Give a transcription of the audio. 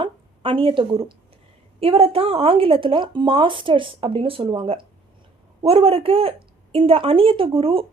அநியத்த குரு. இவரைத்தான் ஆங்கிலத்தில் மாஸ்டர்ஸ் அப்படின்னு சொல்லுவாங்க. ஒருவருக்கு இந்த அநியத்த குரு